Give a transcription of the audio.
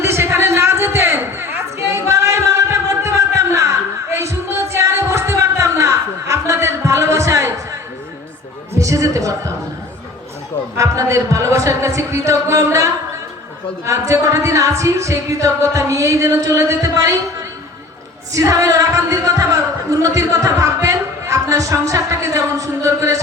সেখানে না যেতেন আজকে এই গলায় মালাটা পড়তে পারতাম না, এই সুন্দর চেয়ারে বসতে পারতাম না, আপনাদের ভালোবাসায় ভেসে যেতে পারতাম না। আপনাদের ভালোবাসার কাছে কৃতজ্ঞ আমরা। আর যে কটা দিন আছি সেই কৃতজ্ঞতা নিয়েই যেন চলে যেতে পারি। শ্রীধামের ওরাকান্দির কথা বা উন্নতির কথা ভাববেন, আপনার সংসারটাকে যেমন সুন্দর করে।